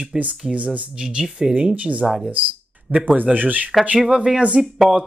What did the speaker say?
De pesquisas de diferentes áreas. Depois da justificativa vem as hipóteses.